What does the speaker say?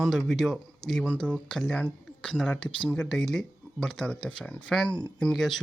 ಒಂದು ವಿಡಿಯೋ, ಈ ಒಂದು ಕಲ್ಯಾಣ್ ಕನ್ನಡ ಟಿಪ್ಸ್ ನಿಮಗೆ ಡೈಲಿ ಬರ್ತಾ ಇರುತ್ತೆ ಫ್ರೆಂಡ್. ನಿಮಗೆ.